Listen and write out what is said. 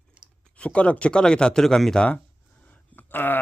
숟가락, 젓가락이 다 들어갑니다.